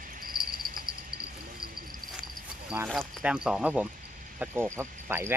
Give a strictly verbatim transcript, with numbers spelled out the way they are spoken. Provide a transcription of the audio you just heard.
มาแล้วครับแต้มสองครับผม ตะโกกครับสายแว่น